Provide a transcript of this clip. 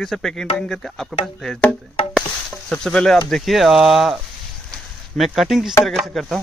से पैकिंग करके आपके पास भेज देते हैं। सबसे पहले आप देखिए मैं कटिंग किस तरीके से करता हूँ।